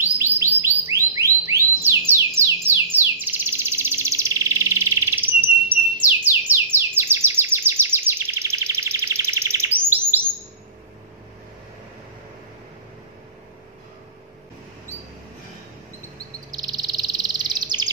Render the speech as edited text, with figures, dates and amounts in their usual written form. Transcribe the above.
(no speech)